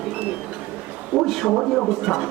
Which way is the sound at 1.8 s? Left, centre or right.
Centre.